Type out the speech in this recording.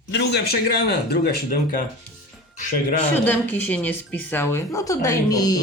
Druga przegrana, druga siódemka przegrana. Siódemki się nie spisały. No to daj mi.